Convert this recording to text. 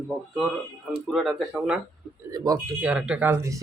বক্তর আমি পুরোটা দেখাবো না, বক্তকে আর একটা কাজ দিছি।